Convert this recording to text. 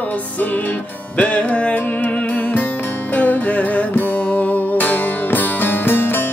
Ben ölem.